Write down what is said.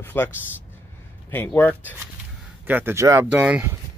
Flex paint worked. Got the job done.